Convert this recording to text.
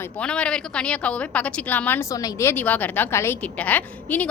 போன வாரம் வரைக்கும் கனியக்காவை போய் பகச்சிக்கலாமான்னு சொன்ன இதே திவாகர் தான் கலை கிட்ட இன்னைக்கு.